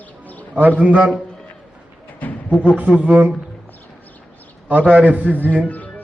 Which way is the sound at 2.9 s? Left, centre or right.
Right.